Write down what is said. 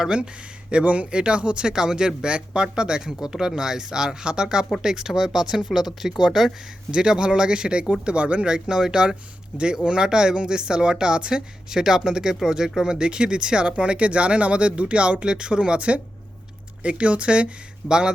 পারবেন। এবং এটা হচ্ছে কামিজের ব্যাক পার্টটা, দেখেন কতটা নাইস। আর হাতার কাপড়টা এক্সট্রাভাবে পাচ্ছেন, ফুল হাতা 3/4, যেটা ভালো লাগে সেটাই করতে পারবেন। রাইট now এটার যে ওড়নাটা এবং যে সালোয়ারটা আছে সেটা আপনাদেরকে পর্যায়ক্রমে দেখিয়ে দিচ্ছি। আর আপনারা অনেকে জানেন আমাদের দুটি আউটলেট শোরুম আছে, একটি হচ্ছে বাংলাদেশ।